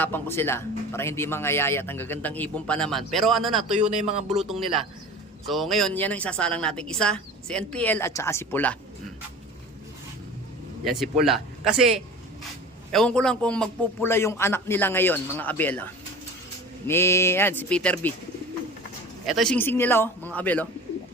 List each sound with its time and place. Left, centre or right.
0.0 s speech: centre
3.8 s speech: right
4.3 s a woman's voice: centre
10.8 s a woman's voice: centre
19.2 s speech: centre